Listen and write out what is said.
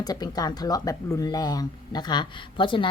จะเป็นการทะเลาะแบบรุนแรงนะคะ เพราะฉะนั้น